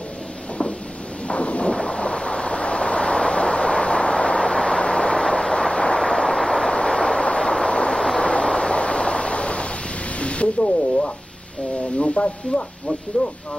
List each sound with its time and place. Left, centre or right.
1.2 s ocean: left
10.1 s a sound: left
12.0 s speech: left